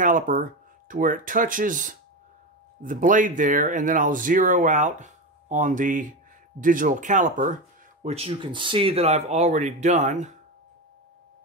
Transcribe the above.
Caliper to where it touches the blade there, and then I'll zero out on the digital caliper, which you can see that I've already done.